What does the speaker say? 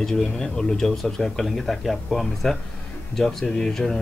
जुड़े हुए हैं वो लोग जरूर सब्सक्राइब कर लेंगे ताकि आपको हमेशा जॉब से रिलेटेड।